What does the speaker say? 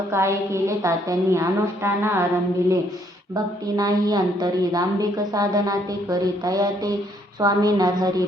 काय केले तात्यांनी अनुष्ठान आरंभिले. भक्ती नाही अंतरी दांभिक साधना ते करी. तया ते स्वामी नरहरी.